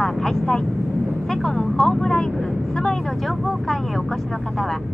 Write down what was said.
開催。セコムホームライフ住まいの情報館へお越しの方は。